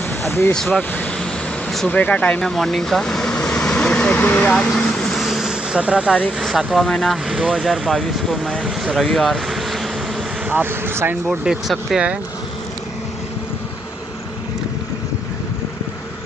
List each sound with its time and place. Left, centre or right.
0.2 s speech: left
0.7 s vehicle: centre
1.9 s speech: centre
2.4 s vehicle: centre
4.5 s vehicle: centre
6.4 s speech: centre
10.5 s speech: right
11.2 s speech: centre